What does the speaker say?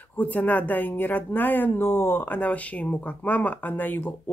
Хоть она, да, и не родная, но она вообще ему как мама, она его